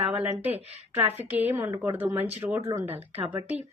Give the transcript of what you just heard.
రావాలంటే ట్రాఫిక్ ఏం ఉండకూడదు, మంచి రోడ్లు ఉండాలి. కాబట్టి.